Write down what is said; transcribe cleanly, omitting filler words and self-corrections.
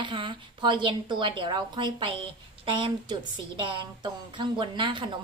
นะคะ พอเย็นตัวเดี๋ยวเราค่อยไปแต้มจุดสีแดงตรงข้างบนหน้าขนม